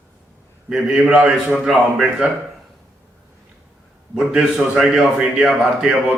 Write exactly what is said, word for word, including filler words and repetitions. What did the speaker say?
Me Bhimrao Yashwantrao Ambedkar, Buddhist society of India, भारतीय बौद्ध.